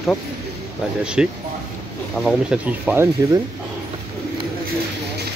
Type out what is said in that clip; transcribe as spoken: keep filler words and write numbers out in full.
Top, war sehr schick. Aber warum ich natürlich vor allem hier bin,